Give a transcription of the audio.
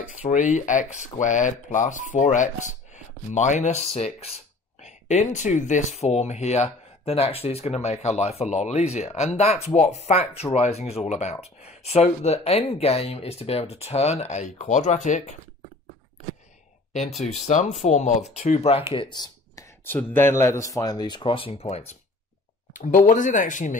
3x squared plus 4x minus 6 into this form here, then actually it's going to make our life a lot easier. And that's what factorising is all about. So the end game is to be able to turn a quadratic into some form of two brackets to then let us find these crossing points. But what does it actually mean?